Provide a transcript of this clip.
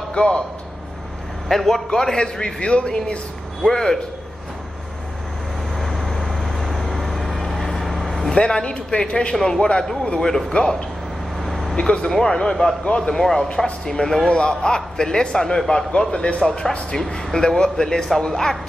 God and what God has revealed in His Word, then I need to pay attention on what I do with the Word of God. Because the more I know about God, the more I'll trust Him and the more I'll act. The less I know about God, the less I'll trust Him, and the less I will act.